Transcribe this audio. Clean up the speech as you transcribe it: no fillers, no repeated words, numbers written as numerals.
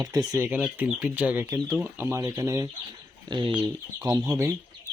ভাবতেছি এখানে 3 ফিট জায়গা, কিন্তু আমার এখানে এই কম হবে।